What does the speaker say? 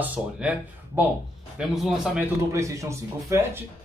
Sony, né? Bom, temos o lançamento do PlayStation 5 Fat.